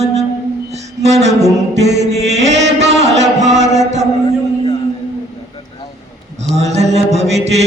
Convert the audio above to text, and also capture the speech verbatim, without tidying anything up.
మనం మనముంటేనే బాల భారతం. బాలల భవితే.